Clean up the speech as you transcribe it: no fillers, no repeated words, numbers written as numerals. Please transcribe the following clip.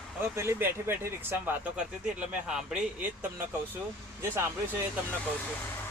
હવે પેલી બેઠી બેઠી રિક્ષામાં વાતો કરતી હતી એટલે મેં સાંભળી, એ જ તમને કહું છું. જે સાંભળ્યું છે એ તમને કહું છું.